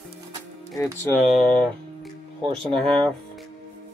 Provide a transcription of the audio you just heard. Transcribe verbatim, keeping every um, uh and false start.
It's a horse and a half.